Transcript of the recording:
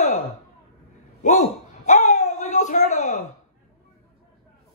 Oh! Oh, there goes Herta!